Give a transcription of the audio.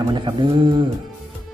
นะครับเด้อ